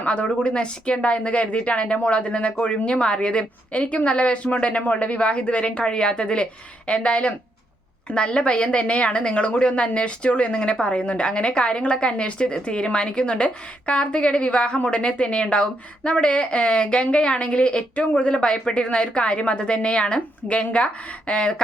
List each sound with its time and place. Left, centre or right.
0.0 s a woman's voice: left